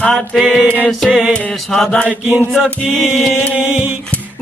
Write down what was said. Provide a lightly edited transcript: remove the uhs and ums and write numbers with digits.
হাটে এসে সদাই কিনছ কি?